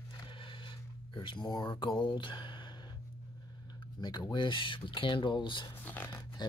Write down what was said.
There's more gold. Make a wish with candles.